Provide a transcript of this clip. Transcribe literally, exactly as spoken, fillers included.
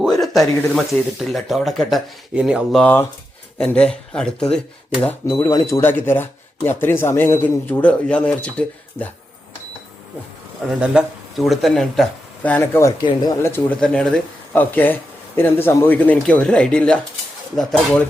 ഒരു തരികിടിമ ചെയ്തിട്ടില്ല കേട്ടോ. അവിടെ കേട്ടെ. ഇനി അള്ളാ, എന്റെ അടുത്തത് ഇതാ, ഒന്നും കൂടി വേണമെങ്കിൽ ചൂടാക്കി തരാം. ഇനി അത്രയും സമയം നിങ്ങൾക്ക് ഇനി ചൂട് ഇല്ലാന്ന് വിചാരിച്ചിട്ട് ഇതാ അതുണ്ടല്ല, ചൂട് തന്നെ കേട്ടോ. ഫാനൊക്കെ വർക്ക് ചെയ്യുന്നുണ്ട്, നല്ല ചൂട് തന്നെയാണിത്. ഓക്കെ, ഇതിനെന്ത് സംഭവിക്കുന്നു എനിക്ക് ഒരു ഐഡിയ ഇല്ല. ഇത് അത്ര ക്വാളിറ്റി.